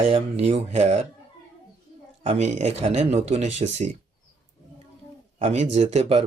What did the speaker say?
I am new here. আমি এখানে নতুন এসেছি। আমি যেতে পারব।